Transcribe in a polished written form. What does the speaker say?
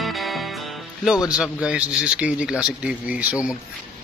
Hello, what's up guys? This is KD Classic TV. So